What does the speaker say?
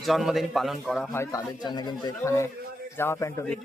জন্মদিন পালন করা হয় তাদের জন্য কিন্তু এখানে জামা প্যান্টও বিক্রি।